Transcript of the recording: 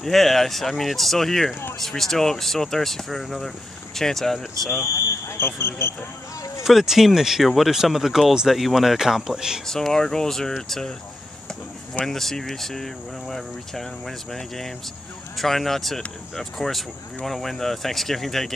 Yeah, I mean, it's still here. We still thirsty for another chance at it, so hopefully we get there. For the team this year, what are some of the goals that you want to accomplish? Some of our goals are to win the CVC, win whatever we can, win as many games. Try not to, of course, we want to win the Thanksgiving Day game.